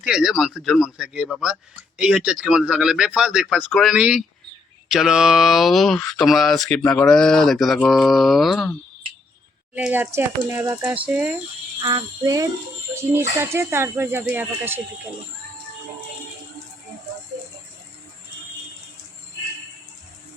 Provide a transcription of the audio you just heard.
ঠিক আছে, মাংসের ঝোল, মাংস একে ব্যাপার। এই হচ্ছে আজকে আমাদের সকালে ব্রেকফাস্ট। ব্রেকফাস্ট করে নি, চলো তোমরা স্কিপ না করে দেখতে থাকো। চলে যাচ্ছে এখন অ্যাবাকাসে, আঁকবে চিনির কাছে, তারপর যাবে অ্যাবাকাসে বিকালে।